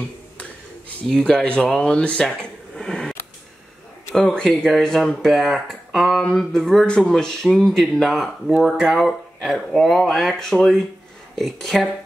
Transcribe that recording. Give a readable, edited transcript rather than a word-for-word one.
See you guys all in a second. Okay guys, I'm back. The virtual machine did not work out at all, actually. It kept